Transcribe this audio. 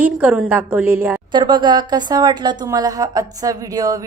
करून दाखवलेली आहे. तर बघा, कसा वाटला तुम्हाला हा आजचा व्हिडिओ?